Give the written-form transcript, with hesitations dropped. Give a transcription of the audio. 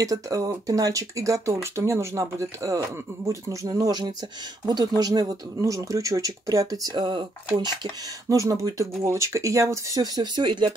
Этот пенальчик и готовлю, что мне нужна будет нужны ножницы, будут нужны, вот нужен крючочек прятать кончики, нужна будет иголочка. И я вот все-все-все, и для